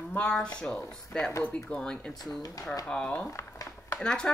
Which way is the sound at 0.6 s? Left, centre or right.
Centre.